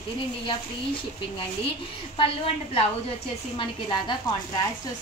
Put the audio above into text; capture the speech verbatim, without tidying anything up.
In India free shipping అండి. పళ్ళు and blouse వచ్చేసి మనకి ఇలాగా కాంట్రాస్ట్.